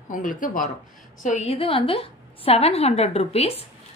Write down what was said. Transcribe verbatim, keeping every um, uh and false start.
உங்களுக்கு வரும். ஸோ இது வந்து seven hundred rupees.